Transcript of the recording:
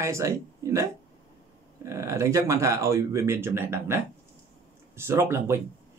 ស្អីណា។ អញ្ចឹងបានថាឲ្យវាមានចំណេះដឹងណា។ សរុបឡើងវិញ។